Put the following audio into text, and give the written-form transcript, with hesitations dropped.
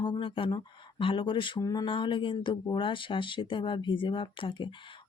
হোক না কেন, ভালো করে শুকনো না হলে কিন্তু গোড়া স্যাঁতসেঁতে বা ভিজে ভাব থাকে।